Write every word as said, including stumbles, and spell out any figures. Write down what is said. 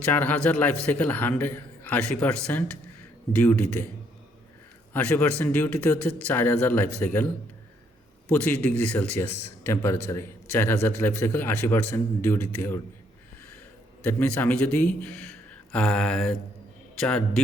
চার হাজার life cycle hundred আশি পার্সেন্ট ডিউটিতে, আশি পার্সেন্ট ডিউটিতে হচ্ছে চার হাজার লাইফ সাইকেল পঁচিশ ডিগ্রি সেলসিয়াস টেম্পারেচারে চার হাজার লাইফ সাইকেল আশি পার্সেন্ট ডিউটিতে উঠবে। That means আমি যদি চার।